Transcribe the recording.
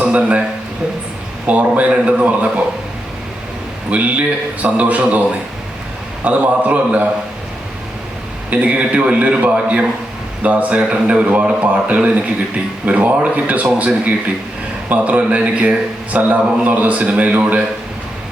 തന്നെ ഓർമ്മയിലുണ്ടെന്ന് പറഞ്ഞപ്പോൾ വലിയ സന്തോഷം തോന്നി. അത് മാത്രമല്ല, എനിക്ക് കിട്ടിയ വലിയൊരു ഭാഗ്യം, ദാസേട്ടന്റെ ഒരുപാട് പാട്ടുകൾ എനിക്ക് കിട്ടി, ഒരുപാട് ഹിറ്റ് സോങ്സ് എനിക്ക് കിട്ടി. മാത്രമല്ല, എനിക്ക് സല്ലാപം എന്ന് പറഞ്ഞ സിനിമയിലൂടെ.